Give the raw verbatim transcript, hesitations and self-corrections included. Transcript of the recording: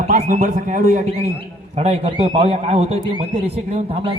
पाच नंबरचा खेळाडू या ठिकाणी चढाई करतोय. पाहूया काय होतोय ते. मध्य रेषेकडे येऊन थांबला.